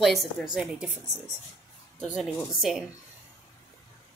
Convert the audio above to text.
Place if there's any differences. If there's any the same.